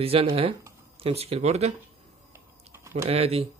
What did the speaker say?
دي زنقة اهي، نمسك البوردة وادي.